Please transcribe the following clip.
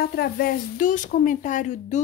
Através dos comentários.